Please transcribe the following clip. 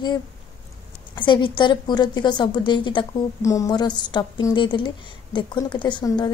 ସେ ଭିତରେ ପୁରତିକ ସବୁ ଦେଇକି ତାକୁ ମୋମୋର ଷ୍ଟଫିଂ ଦେଇଦେଲି। ଦେଖନ୍ତୁ କେତେ ସୁନ୍ଦର।